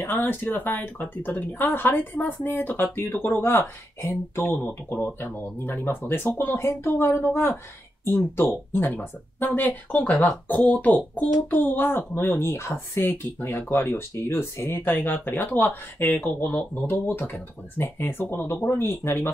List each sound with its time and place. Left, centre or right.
0.0 s speech: left